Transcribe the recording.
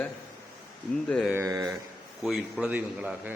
இந்த கோயில் குலதெய்வங்களாக.